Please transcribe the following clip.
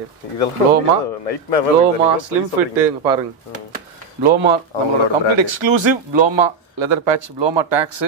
இதெல்லாம் ப்ளோமா. Night. ப்ளோமா slim fit. இங்க பாருங்க, ப்ளோமா நம்மளோட complete exclusive Bloma leather patch, Bloma tags.